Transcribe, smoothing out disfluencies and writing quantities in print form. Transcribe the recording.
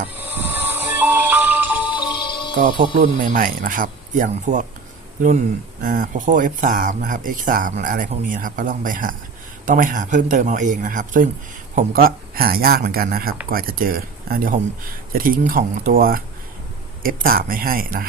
ก็พวกรุ่นใหม่ ๆ นะครับ อย่างพวกรุ่นPoco F3 นะครับ X3 อะไรพวกนี้นะครับ ก็ต้องไปหาเพิ่มเติมเอาเองนะครับ ซึ่งผมก็หายากเหมือนกันนะครับ กว่าจะเจอเดี๋ยวผมจะทิ้งของตัว F3 ไว้ให้นะ